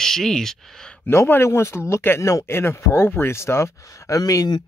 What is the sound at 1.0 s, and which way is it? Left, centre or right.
Speech, left.